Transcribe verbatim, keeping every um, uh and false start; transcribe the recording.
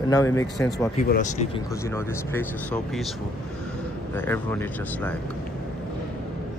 Now it makes sense why people are sleeping, because you know this place is so peaceful that everyone is just like.